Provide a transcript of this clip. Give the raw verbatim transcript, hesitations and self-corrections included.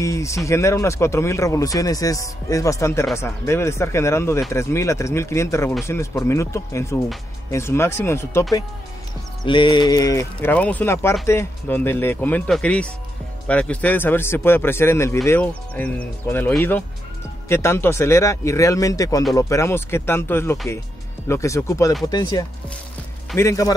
Y si genera unas cuatro mil revoluciones es, es bastante, raza. Debe de estar generando de tres mil a tres mil quinientas revoluciones por minuto en su, en su máximo, en su tope. Le grabamos una parte donde le comento a Chris para que ustedes a ver si se puede apreciar en el video en, con el oído qué tanto acelera y realmente cuando lo operamos qué tanto es lo que, lo que se ocupa de potencia. Miren, cámara.